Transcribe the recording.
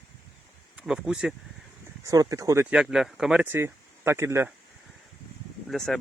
Во вкусі сорт підходить як для комерції, так і для себе.